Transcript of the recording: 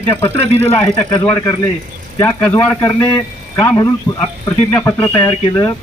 पत्र दिलेलं आहे त्या कजवाडकरने. त्या कजवाडकरने का म्हणून प्रतिज्ञापत्र तयार केलं?